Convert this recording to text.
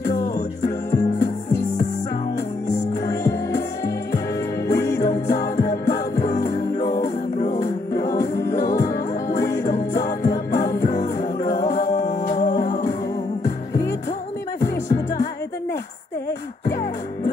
Your dreams, faces on your screens. We don't talk about Bruno, no, no, no. We don't talk about Bruno. He told me my fish would die the next day. Dead.